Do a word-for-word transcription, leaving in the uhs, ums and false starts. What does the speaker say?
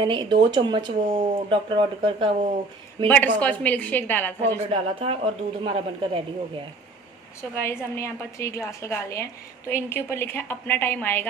मैंने दो चम्मच वो डॉक्टर ओटकर का वो butter scotch milk shake डाला था, पाउडर डाला था और दूध हमारा बनकर रेडी हो गया है। सो गाइज हमने यहाँ पर थ्री ग्लास लगा लिए हैं, तो इनके ऊपर लिखा है अपना टाइम आएगा।